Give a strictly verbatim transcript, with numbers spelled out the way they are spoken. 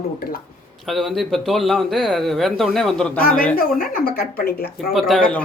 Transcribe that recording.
விட்டுடலாம். அது வந்து இப்போ தோல்லாம் வந்து அது வெந்த உடனே வந்துடும். தானே? வெந்த உடனே நம்ம கட் பண்ணிக்கலாம். இப்போ தேவையில்லை.